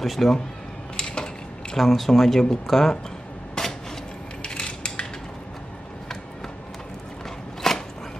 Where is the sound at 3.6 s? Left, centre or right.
Centre.